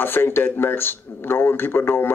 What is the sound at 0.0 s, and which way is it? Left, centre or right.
Speech, left.